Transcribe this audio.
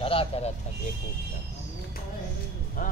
करा करत है बेवकूफ। हाँ।